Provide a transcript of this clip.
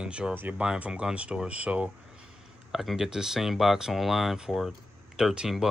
Or if you're buying from gun stores. So I can get this same box online for 13 bucks.